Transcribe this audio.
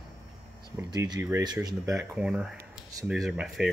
Some little DG racers in the back corner. Some of these are my favorite.